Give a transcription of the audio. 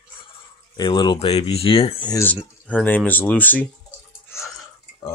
A little baby here. Her name is Lucy.